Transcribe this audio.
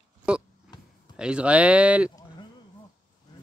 Oh. Israël.